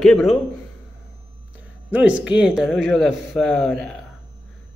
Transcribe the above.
Quebrou? Não esquenta, não joga fora.